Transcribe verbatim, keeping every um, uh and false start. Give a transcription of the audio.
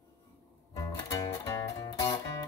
(no speech)